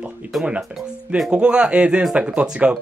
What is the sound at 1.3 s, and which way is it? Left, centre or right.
Speech, centre.